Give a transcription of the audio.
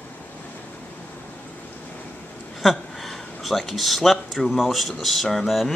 Looks like he slept through most of the sermon.